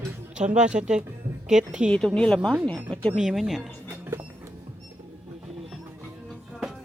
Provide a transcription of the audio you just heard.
ฉันว่าฉันจะ get tea ตรงนี้ละมั้งเนี่ย มันจะมีไหมเนี่ย